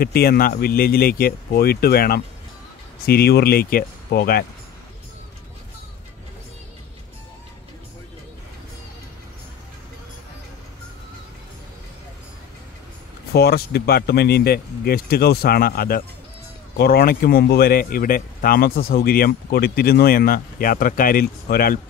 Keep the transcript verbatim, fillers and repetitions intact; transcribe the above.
കിട്ടി എന്ന വില്ലേജിലേക്ക് പോയിട്ട് വേണം സിരിയൂറിലേക്ക് പോകാൻ. ഫോറസ്റ്റ് ഡിപ്പാർട്ട്മെൻറ്റിന്റെ ഗസ്റ്റ് ഹൗസാണ് അത്. കൊറോണയ്ക്ക് മുമ്പ് വരെ ഇവിടെ താമസ സൗകര്യം കൊടുത്തിരുന്നു എന്ന് യാത്രക്കാരിൽ ഒരാൾ.